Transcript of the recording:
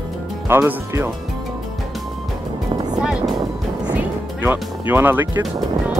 How does it feel? Salt. See? You wanna lick it? No.